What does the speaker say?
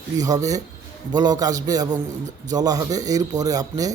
হবে, ব্লক আসবে এবং জলা হবে। এরপরে আপনি।